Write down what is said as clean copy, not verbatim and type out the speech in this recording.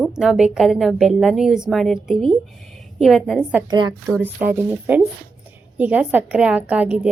ನಾವು ಬೇಕಾದರೆ ನಾವು ಬೆಲ್ಲನೂ ಯೂಸ್ ಮಾಡಿರ್ತೀವಿ. ಇವತ್ತು ನಾನು ಸಕ್ಕರೆ ಹಾಕಿ ತೋರಿಸ್ತಾ ಇದ್ದೀನಿ ಫ್ರೆಂಡ್ಸ್. ಈಗ ಸಕ್ಕರೆ ಹಾಕಾಗಿದೆ.